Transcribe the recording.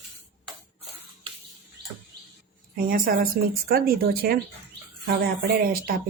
અહીંયા સરસ મિક્સ કરી દીધો છે. હવે આપણે રેસ્ટ આપી.